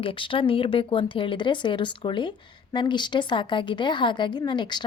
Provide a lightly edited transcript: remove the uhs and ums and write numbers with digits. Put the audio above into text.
Extra ನೀರು ಬೇಕು ಅಂತ ಹೇಳಿದರೆ ಸೇರಿಸ್ಕೊಳ್ಳಿ. ನನಗೆ ಇಷ್ಟೇ ಸಾಕಾಗಿದೆ, ಹಾಗಾಗಿ ನಾನು ಎಕ್ಸ್ಟ್ರಾ.